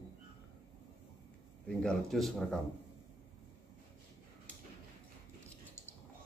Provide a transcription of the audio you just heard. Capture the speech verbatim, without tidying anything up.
Tinggal cus ngerekam.